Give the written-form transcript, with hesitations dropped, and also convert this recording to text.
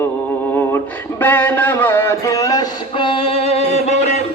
বেনামাজি লাশ কবরে।